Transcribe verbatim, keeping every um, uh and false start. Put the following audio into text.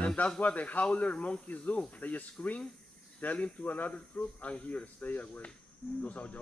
And that's what the howler monkeys do. They scream, telling to another troop, and here, stay away. Los.